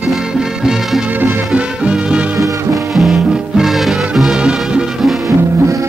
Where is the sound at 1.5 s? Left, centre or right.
Centre.